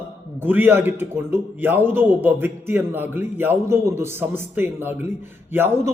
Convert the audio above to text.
ಗುರಿಯಾಗಿಟ್ಟುಕೊಂಡು ಯಾವುದೋ ಒಬ್ಬ ವ್ಯಕ್ತಿಯನ್ನಾಗಲಿ, ಯಾವುದೋ ಒಂದು ಸಂಸ್ಥೆಯನ್ನಾಗಲಿ, ಯಾವುದೋ.